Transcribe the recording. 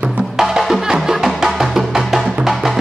(no speech)